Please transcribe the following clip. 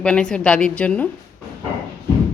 বানাইছে ওর দাদির জন্য।